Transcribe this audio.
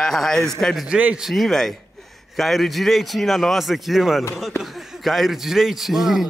Eles caíram direitinho, velho. Caíram direitinho na nossa aqui, mano. Caíram direitinho.